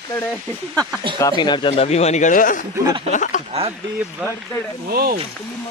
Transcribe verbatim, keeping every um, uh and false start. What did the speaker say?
Coffee ನಾಡ್ ಚಂದ ಅಭಿಮಾನಿಗಳು. Happy birthday.